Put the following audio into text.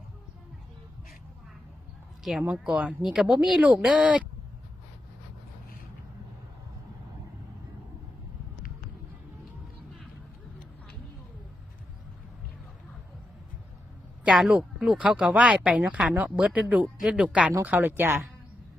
แก้วมังกรนี่ก็บ่มีลูกเด้อ จ้าลูกเขาก็ว่ายไปเนาะค่ะเนาะเบิดฤดูกาลของเขาเลยจ้า